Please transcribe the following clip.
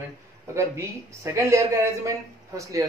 अगर B second layer का arrangement first layer.